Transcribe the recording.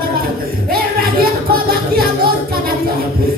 Eradia kobakia.